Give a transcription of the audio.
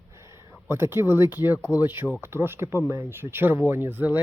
Отакі великі, як кулачок, трошки поменше, червоні, зелені.